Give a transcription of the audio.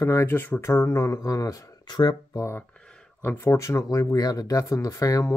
And I just returned on a trip. Unfortunately, we had a death in the family.